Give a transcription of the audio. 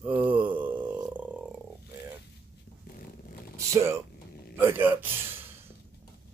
Oh, man. So, I got.